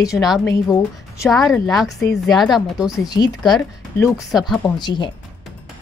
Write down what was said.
चुनाव में ही वो 4 लाख से ज्यादा मतों से जीतकर लोकसभा पहुंची हैं।